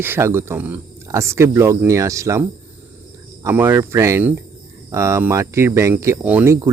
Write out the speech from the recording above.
স্বাগতম। আজকে ব্লগ নিয়ে আসলাম। আমার ফ্রেন্ড মাটির ব্যাংকে অনেকগুলো।